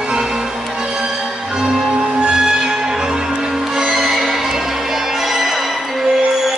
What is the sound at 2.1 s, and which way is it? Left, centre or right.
Music, right.